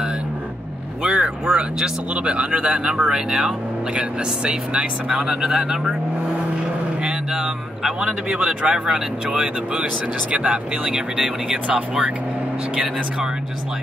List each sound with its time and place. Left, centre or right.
1.0 s speech: centre
3.0 s speech: centre
3.9 s speech: right
7.0 s speech: centre